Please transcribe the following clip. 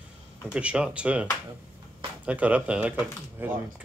A good shot too. Yep. That got up there. That got hit him.